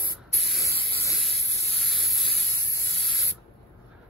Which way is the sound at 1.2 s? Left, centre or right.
Centre.